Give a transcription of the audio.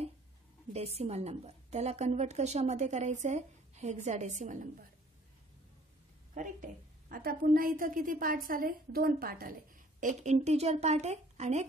Decimal number, त्याला convert कशामध्ये करायचं आहे? हेक्झाडेसिमल नंबर, करेक्ट आहे. आता पुन्हा इथं किती पार्ट्स आले? दोन पार्ट आले, एक इंटिजर पार्ट आहे आणि एक.